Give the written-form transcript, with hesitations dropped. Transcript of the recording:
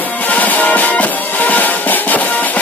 (no speech)